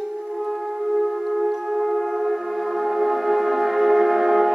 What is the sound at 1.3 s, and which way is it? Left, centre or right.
Music, centre.